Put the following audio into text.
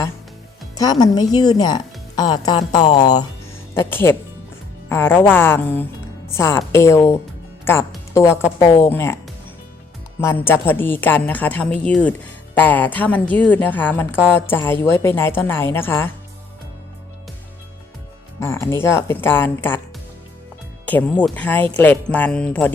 ถ้ามันไม่ยืดเนี่ย การต่อตะเข็บ ระหว่างสาบเอวกับตัวกระโปรงเนี่ย มันจะพอดีกันนะคะถ้าไม่ยืดแต่ถ้ามันยืดนะคะมันก็จะย้วยไปไหนต่อไหนนะคะ อันนี้ก็เป็นการกัด เข็มหมุดให้เกล็ดมันพอ